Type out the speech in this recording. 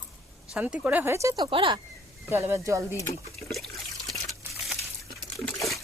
শান্তি করে হয়েছে তো করা। চল এবার জল দিয়ে দিই।